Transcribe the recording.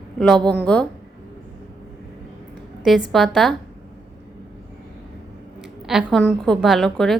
লবঙ্গ, তেজপাতা। এখন খুব ভালো করে